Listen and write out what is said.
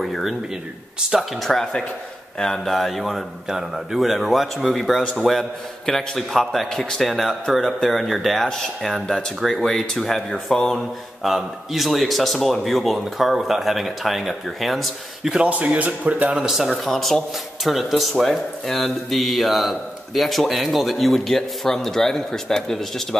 You're stuck in traffic and you want to, I don't know, do whatever, watch a movie, browse the web. You can actually pop that kickstand out, throw it up there on your dash, and it's a great way to have your phone easily accessible and viewable in the car without having it tying up your hands. You could also use it, put it down in the center console, turn it this way, and the actual angle that you would get from the driving perspective is just about